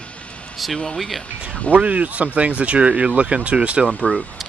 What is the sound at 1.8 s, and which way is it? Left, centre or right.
Speech, right.